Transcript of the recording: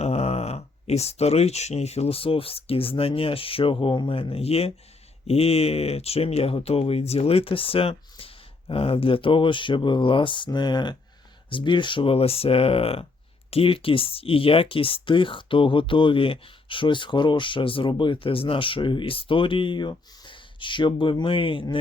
історичні і філософські знання, що у мене є, і чим я готовий ділитися для того, щоб, власне, збільшувалася кількість і якість тих, хто готові щось хороше зробити з нашою історією, щоб ми не